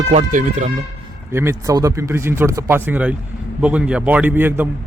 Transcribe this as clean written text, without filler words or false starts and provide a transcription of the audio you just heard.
वाटतंय मित्रांनो. MH 14 Pimpri चिंचवडचं passing राहील. बघून घ्या, बॉडी बी एकदम.